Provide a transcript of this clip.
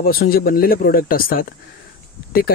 पासून जे बनलेले प्रोडक्ट असतात ते.